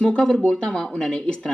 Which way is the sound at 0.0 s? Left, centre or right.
Left.